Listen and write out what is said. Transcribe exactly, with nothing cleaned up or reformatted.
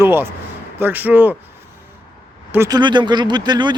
Вас. Так що просто людям кажу, будьте людьми.